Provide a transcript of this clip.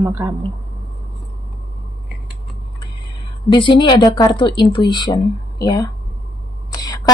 Kamu. Di sini ada kartu intuition, ya.